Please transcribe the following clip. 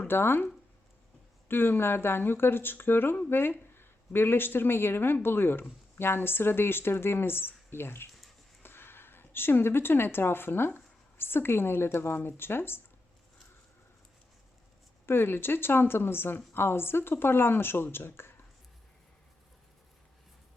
Buradan düğümlerden yukarı çıkıyorum ve birleştirme yerimi buluyorum. Yani sıra değiştirdiğimiz yer. Şimdi bütün etrafını sık iğne ile devam edeceğiz. Böylece çantamızın ağzı toparlanmış olacak.